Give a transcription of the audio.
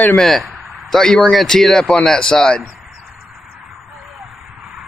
Wait a minute. Thought you weren't going to tee it up on that side.